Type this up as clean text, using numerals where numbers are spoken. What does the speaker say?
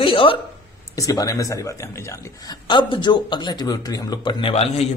गई और इसके बारे में सारी बातें हमने जान ली। अब जो अगला ट्रिब्यूटरी हम लोग पढ़ने वाले हैं ये।